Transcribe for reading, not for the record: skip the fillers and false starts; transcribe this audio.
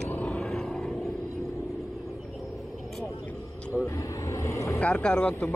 ಖಾರ ಖಾರವಾಗಿ ತುಂಬ.